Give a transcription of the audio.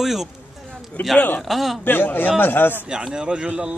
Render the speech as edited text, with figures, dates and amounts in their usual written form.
يعني أيام ملحس. يعني رجل.